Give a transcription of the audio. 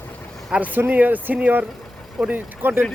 R senior senior content.